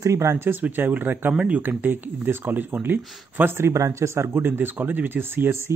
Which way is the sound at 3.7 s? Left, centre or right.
Right.